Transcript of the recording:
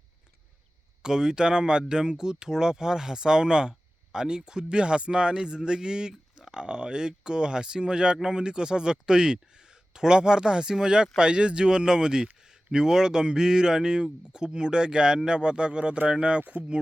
कविताना माध्यमकू थोडाफार हसावना आणि खुद बी हसना आणि जिंदगी एक हसी मजाकनामध्ये कसा जगता येईल, थोडाफार तर हसी मजाक पाहिजेच जीवनामध्ये. निव्वळ गंभीर आणि खूप मोठ्या ज्ञानन्या बाता करत राहणं खूप.